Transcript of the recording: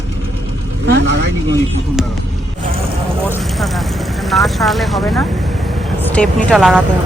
লাগাইনি কোনোদিন, প্রথম লাগাবো। অবস্থা দেখো, এটা না সারালে হবে না, স্টেপনিটা লাগাতে হবে।